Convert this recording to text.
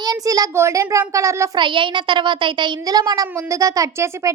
onions ఇలా golden brown colour లో fry అయిన తర్వాత అయితే ఇందులో మనం ముందుగా కట్ చేసి